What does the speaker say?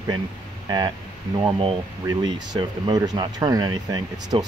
Open at normal release. So if the motor's not turning anything, it's still